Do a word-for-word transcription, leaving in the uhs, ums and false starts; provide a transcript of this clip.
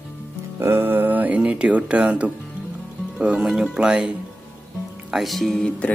Uh, ini dioda untuk uh, menyuplai I C.